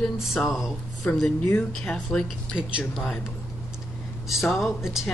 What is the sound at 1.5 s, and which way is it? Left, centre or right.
Speech, centre.